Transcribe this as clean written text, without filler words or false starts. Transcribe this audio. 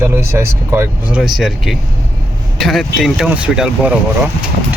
হয়েছে আজকে কয়েক বছর হয়েছে আর কি। এখানে তিনটা হসপিটাল বড় বড়।